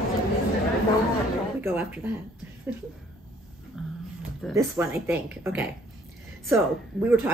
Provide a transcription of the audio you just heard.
We go after that. This one, I think. Okay. So we were talking.